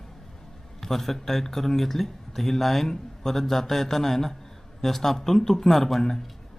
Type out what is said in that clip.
Perfect tight करून घेतली. तर ही लाईन परत जाता येता नाही ना, जास्त आपटून तुटणार पण नाही.